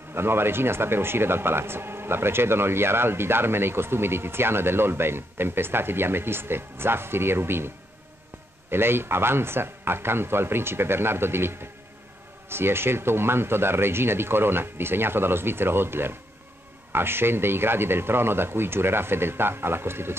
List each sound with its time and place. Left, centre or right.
0.1 s speech: right